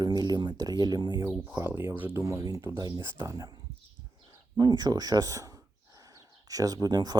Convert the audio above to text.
Міліметр, еле ми його упхали. Я вже думав, він туди й не стане. Ну нічого, зараз будемо.